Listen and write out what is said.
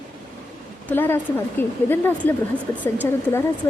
తులారాశి వారికి మిథున రాశిలో బృహస్పతి సంచారం తులారాశి.